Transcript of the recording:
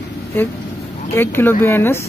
1 kilo BNS.